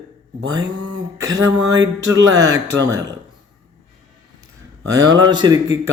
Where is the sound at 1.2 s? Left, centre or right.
Centre.